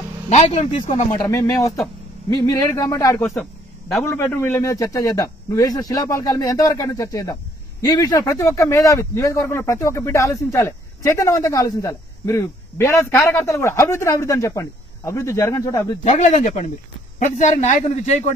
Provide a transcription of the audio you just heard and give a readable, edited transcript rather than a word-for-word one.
నాయకులను తీసుకుని రమ్మంటారు. మేము వస్తాం, మీరు ఏడు రమ్మంటే ఆడికి వస్తాం. డబుల్ బెడ్రూమ్ ఇళ్ల మీద చర్చ చేద్దాం. నువ్వు వేసిన శిలాఫలకాల మీద ఎంతవరకు అయినా చర్చ చేద్దాం. ఈ విషయం ప్రతి ఒక్క మేధావి, నియోజకవర్గంలో ప్రతి ఒక్క బిడ్డ ఆలోచించాలి, చైతన్యవంతంగా ఆలోచించాలి. మీరు బీఆర్ఎస్ కార్యకర్తలు కూడా అభివృద్ధిని అభివృద్ధి అని చెప్పండి. అభివృద్ధి జరగని చోట అభివృద్ధి జరగలేదని చెప్పండి. మీరు ప్రతిసారి నాయకునికి చేయకూడదు.